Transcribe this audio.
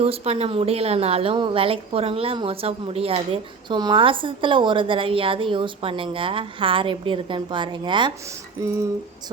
Use பண்ண முடியலைனாலும் வேலைக்கு போகிறவங்களாம் most of முடியாது. ஸோ மாதத்தில் ஒரு தடவையாவது யூஸ் பண்ணுங்கள். ஹேர் எப்படி இருக்குன்னு பாருங்கள். ஸோ.